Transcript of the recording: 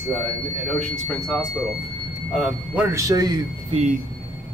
At Ocean Springs Hospital. Wanted to show you the